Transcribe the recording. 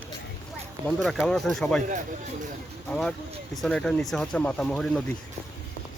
বন্ধুরা কেমন আছেন সবাই? আমার পিছনে এটা নিচে হচ্ছে মাতামুহুরী নদী।